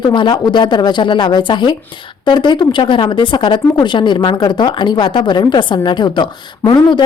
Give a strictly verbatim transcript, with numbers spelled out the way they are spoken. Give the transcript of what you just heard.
तुम्हाला उद्या दरवाजाला लावायचं आहे, तर ते तुमच्या घरामध्ये सकारात्मक ऊर्जा निर्माण करतं आणि वातावरण प्रसन्न ठेवतं. म्हणून उद्या.